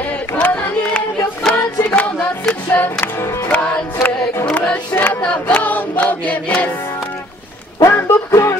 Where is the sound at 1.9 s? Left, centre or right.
Centre.